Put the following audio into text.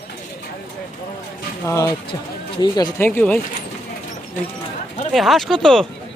আচ্ছা ঠিক আছে, thank you ভাই। এই হাঁস কত?